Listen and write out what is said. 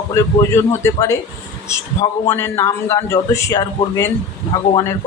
সকলের প্রয়োজন হতে পারে। ভগবানের নাম গান যত শেয়ার করবেন, ভগবানের।